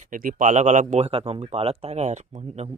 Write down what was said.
एती पालक वालक बोए हे का मम्मी, पालक ताय का यार,